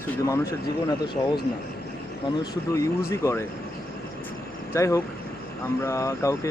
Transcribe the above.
যে মানুষের জীবন এত সহজ না, মানুষ শুধু ইউজই করে। যাই হোক, আমরা কাউকে।